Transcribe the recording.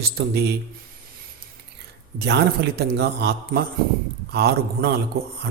ఇస్తుంది. ధ్యాన ఫలితంగా ఆత్మ ఆరు గుణాలకు.